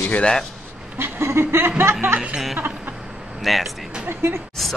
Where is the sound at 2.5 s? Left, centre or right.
Right.